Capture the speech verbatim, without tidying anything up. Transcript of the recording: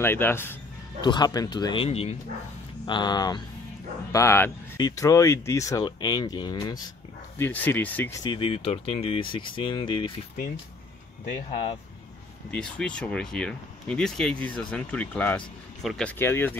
Like that to happen to the engine. Um, but Detroit diesel engines, the C D sixty, D D thirteen, D D sixteen, D D fifteen, they have this switch over here. In this case, this is a Century class. For Cascadias,